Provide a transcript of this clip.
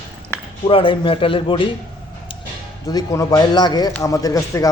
পুরাটাই মেটালের বডি। যদি কোনো বাইর লাগে আমাদের কাছ থেকে।